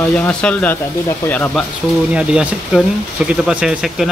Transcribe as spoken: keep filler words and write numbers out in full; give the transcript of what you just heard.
Yang asal dah tak ada, dah koyak rabak. So ni ada yang second. So kita pasang yang second.